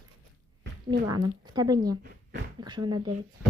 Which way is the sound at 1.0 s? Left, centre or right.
Centre.